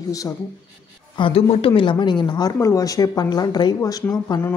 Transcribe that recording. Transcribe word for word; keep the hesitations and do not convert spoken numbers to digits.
Use ஆகும். அது மட்டும் இல்லாமல் நீங்கள் நார்மல் வாஷே பண்ணலாம், ட்ரை வாஷ்னால் பண்ணணும்.